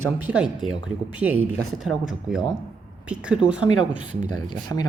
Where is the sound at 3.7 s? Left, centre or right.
Centre.